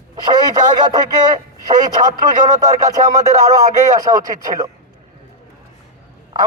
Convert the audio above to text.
সেই জায়গা থেকে সেই ছাত্র জনতার কাছে আমাদের আরো আগেই আসা উচিত ছিল।